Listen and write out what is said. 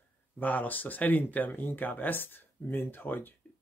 Válassza szerintem inkább ezt, mint hogy